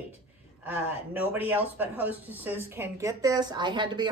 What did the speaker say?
Nobody else but hostesses can get this. I had to be a